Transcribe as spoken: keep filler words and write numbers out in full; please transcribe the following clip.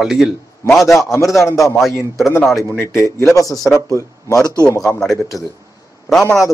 பள்ளியில் மாதா அமிர்தானந்தா மாயின் பிறந்த நாளை முன்னிட்டு இலவச சிறப்பு மருத்துவ முகாம் நடைபெற்றது. ராமநாத.